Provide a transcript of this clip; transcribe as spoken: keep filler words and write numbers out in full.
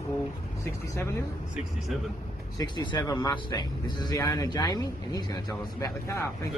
sixty-seven, is it? sixty-seven. sixty-seven Mustang. This is the owner, Jamie, and he's going to tell us about the car. Thank you.